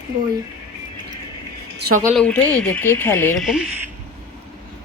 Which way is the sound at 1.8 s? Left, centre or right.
Right.